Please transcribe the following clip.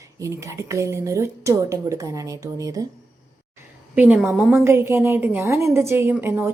എനിക്ക് അടുക്കളയിൽ നിന്നൊരൊറ്റ ഓട്ടം കൊടുക്കാനാണേ തോന്നിയത്. പിന്നെ മമ്മമ്മ കഴിക്കാനായിട്ട് ഞാൻ എന്ത് ചെയ്യും എന്ന.